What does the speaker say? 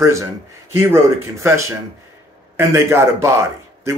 Prison. He wrote a confession, and they got a body.